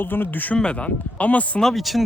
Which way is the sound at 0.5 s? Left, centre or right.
Left.